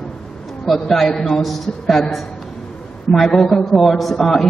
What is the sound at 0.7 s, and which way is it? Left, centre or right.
A woman's voice, centre.